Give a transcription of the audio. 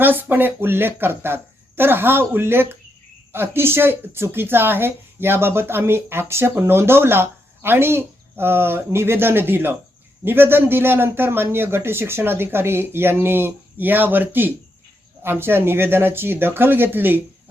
सर्रासपणे उल्लेख करतात. तर हा उल्लेख अतिशय चुकीचा आहे. याबाबत आम्ही आक्षेप नोंदवला आणि निवेदन दिलं. निवेदन दिल्यानंतर माननीय गट शिक्षणाधिकारी यांनी यावरती आमच्या निवेदनाची दखल घेतली.